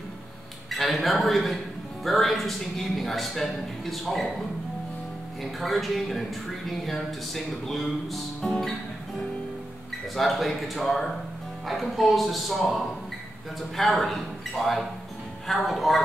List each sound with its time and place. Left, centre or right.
0.7 s a man's voice: centre
5.4 s speech: centre
10.1 s speech: centre